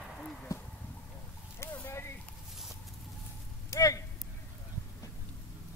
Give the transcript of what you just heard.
There you go. Come here, Maggie. Maggie.